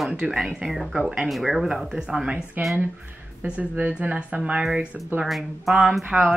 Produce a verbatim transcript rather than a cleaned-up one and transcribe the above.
Don't do anything or go anywhere without this on my skin. This is the Danessa Myricks Blurring Balm Powder.